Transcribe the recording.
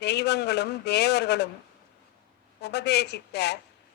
தெய்வங்களும் தேவர்களும் உபதேசித்த.